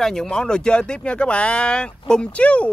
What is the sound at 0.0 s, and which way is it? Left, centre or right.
Speech, centre.